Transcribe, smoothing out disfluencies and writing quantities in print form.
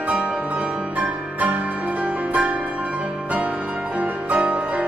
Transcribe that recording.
(no speech)